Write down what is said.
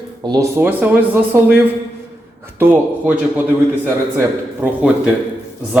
Лосося ось засолив. Хто хоче подивитися рецепт, проходьте за.